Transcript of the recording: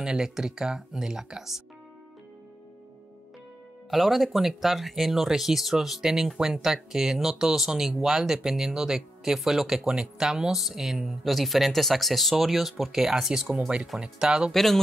Eléctrica de la casa. A la hora de conectar en los registros, ten en cuenta que no todos son igual dependiendo de qué fue lo que conectamos en los diferentes accesorios, porque así es como va a ir conectado. Pero en